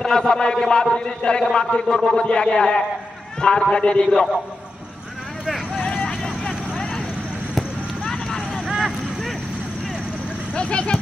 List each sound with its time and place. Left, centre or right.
0.0 s a man's voice: centre
6.0 s vehicle: left
8.4 s vehicle: centre
10.5 s speech: left